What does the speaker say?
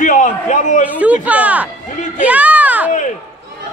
Hand, jawohl, Super! Ja! Jawohl.